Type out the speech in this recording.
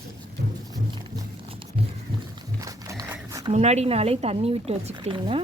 முன்னாடி நாளே தண்ணி விட்டு வச்சுக்கிட்டிங்கன்னா.